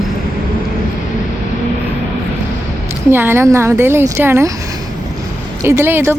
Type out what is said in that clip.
ഞാനൊന്നാമതേ ലേറ്റാണ്. ഇതിലേതോ.